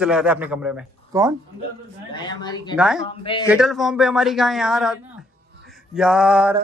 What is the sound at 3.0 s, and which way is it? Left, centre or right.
Speech, centre.